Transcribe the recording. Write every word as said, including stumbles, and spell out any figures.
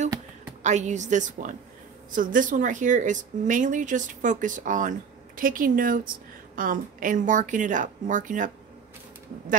I use this one. So this one right here is mainly just focused on taking notes, um, and marking it up, marking up.